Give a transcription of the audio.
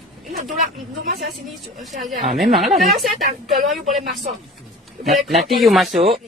Ini rumah saya sini saja. Ah, memanglah. Kalau saya tak keluar, you boleh masuk. You boleh Nanti you masuk.